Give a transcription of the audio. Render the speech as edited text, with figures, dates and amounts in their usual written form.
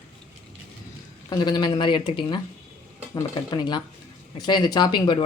கொஞ்சம் கொஞ்சமாக இந்த மாதிரி எடுத்துக்கிட்டிங்கன்னா நம்ம கட் பண்ணிக்கலாம். ஆக்சுவலாக இந்த சாப்பிங் போர்டு.